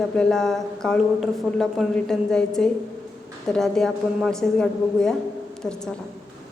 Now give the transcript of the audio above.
आपल्याला काळू वॉटरफॉलला पण रिटर्न जायचं आहे. तर आधी आपण माळशेज घाट बघूया. तर चला.